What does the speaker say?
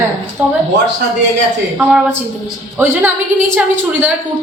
তবে বর্ষা দিয়ে গেছে। আমার আবার চিন্তা হয়েছে, ওই জন্য আমি কি নিয়েছি, আমি চুড়িদার।